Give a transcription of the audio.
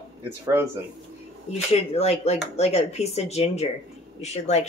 It's frozen. You should, like a piece of ginger. You should, like,